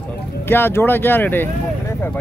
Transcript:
क्या जोड़ा क्या रेट है?